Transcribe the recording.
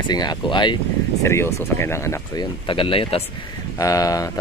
Kasi nga ako ay seryoso sa kanilang anak. So yun, tagal na yun. Tas